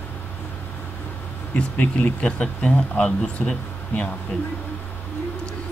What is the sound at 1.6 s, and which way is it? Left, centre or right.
Speech, left.